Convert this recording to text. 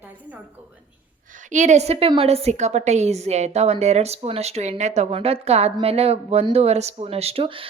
ಆಗಿ ನೋಡ್ಕೊಬನ್ನಿ. ಈ ರೆಸಿಪಿ ಮಾಡೋದು ಸಿಕ್ಕಾಪಟ್ಟೆ ಈಸಿ ಆಯಿತಾ. ಒಂದು 2 ಸ್ಪೂನಷ್ಟು ಎಣ್ಣೆ ತೊಗೊಂಡು ಅದಕ್ಕೆ ಆದಮೇಲೆ 1.5 ಸ್ಪೂನಷ್ಟು.